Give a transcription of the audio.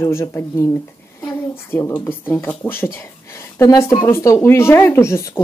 Уже поднимет. Сделаю быстренько кушать. Да Настя просто уезжает уже скоро.